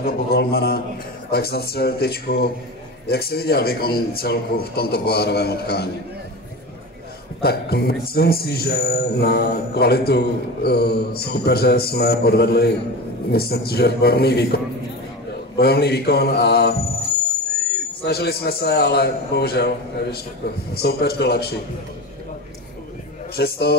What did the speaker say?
Golmana, tak zastřelil tyčku. Jak jsi viděl výkon celku v tomto pohárovém utkání? Tak myslím si, že na kvalitu soupeře jsme odvedli, myslím si, že bojovný výkon a snažili jsme se, ale bohužel nevyšlo to. Soupeř byl lepší. Přesto